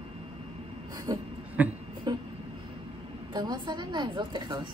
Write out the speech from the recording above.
騙されないぞって顔。